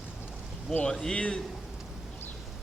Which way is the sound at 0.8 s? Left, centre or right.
Centre.